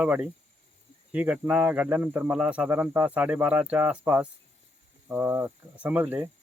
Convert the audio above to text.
वाडी ही घटना घडल्यानंतर मला साधारणतः 12:30च्या आसपास समजले.